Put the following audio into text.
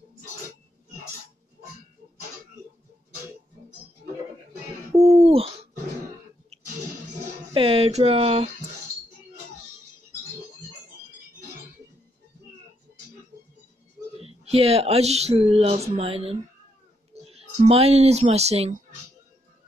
Ooh. Bedrock. Yeah, I just love mining. Mining is my thing.